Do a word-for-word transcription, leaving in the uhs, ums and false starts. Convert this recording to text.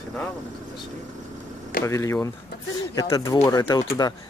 Финала мы тут зашли. Павильон. Это двор, это вот туда.